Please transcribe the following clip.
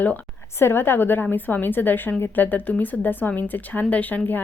सर्वात अगोदर आम्ही स्वामींचं दर्शन घेतलं, तर तुम्ही सुद्धा स्वामींचे छान दर्शन घ्या.